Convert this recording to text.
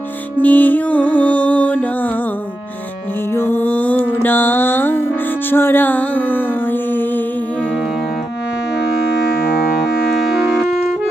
নিও না, নিও না সরায়ে।